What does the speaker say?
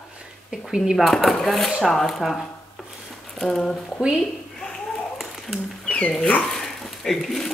E quindi va agganciata qui. Ok.